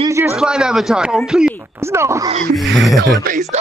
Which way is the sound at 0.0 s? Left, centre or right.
Centre.